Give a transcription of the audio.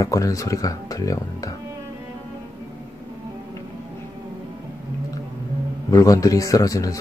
꺼내는 소리가 들려온다. 물건들이 쓰러지는